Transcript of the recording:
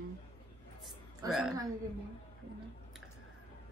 Or sometimes you get more. You know?